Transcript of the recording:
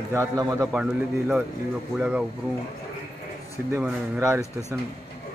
जातला माता पांडुली दिला ई पुळ्यागा उपरू सीधे मैंने गंगरार स्टेशन।